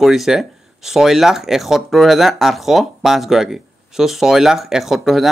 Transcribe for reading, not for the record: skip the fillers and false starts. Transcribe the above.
কৰিছে 6,71,805 গৰাকী। চ' 6,71,000।